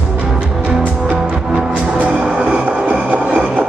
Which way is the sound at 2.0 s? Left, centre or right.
Right.